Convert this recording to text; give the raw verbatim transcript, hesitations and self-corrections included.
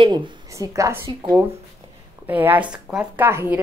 Ele se classificou é, as quatro carreiras.